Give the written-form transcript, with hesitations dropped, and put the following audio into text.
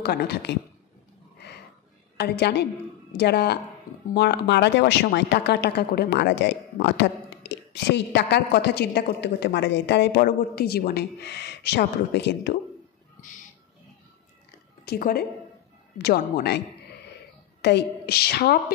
লুকানো থাকে। আর জানেন, যারা মারা যাওয়ার সময় টাকা টাকা করে মারা যায়, অর্থাৎ সেই টাকার কথা চিন্তা করতে করতে মারা যায়, তারাই পরবর্তী জীবনে সাপরূপে কিন্তু কী করে জন্ম নেয়। তাই সাপ।